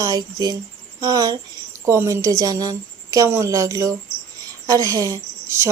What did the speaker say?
Like দিন আর কমেন্টে জানান কেমন লাগলো। আর হ্যাঁ।